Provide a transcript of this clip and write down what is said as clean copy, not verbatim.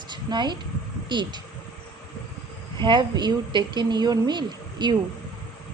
Night? Eat. Have you taken your meal? You.